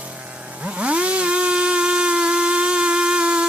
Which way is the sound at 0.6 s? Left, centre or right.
Right.